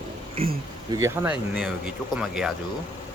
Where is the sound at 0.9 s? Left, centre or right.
Centre.